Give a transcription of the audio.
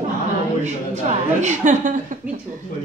I'm always on a diet. Me too.